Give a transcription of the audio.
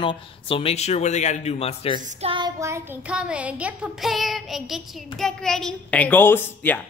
So make sure what they got to do, Muster. Subscribe, like, and comment, and get prepared and get your deck ready. And go, yeah.